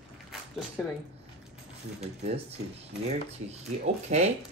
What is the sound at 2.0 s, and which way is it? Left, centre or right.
Speech, right.